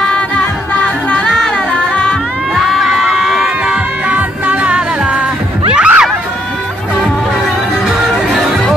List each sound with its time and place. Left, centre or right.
1.3 s music: centre
2.5 s crowd: centre
4.1 s music: right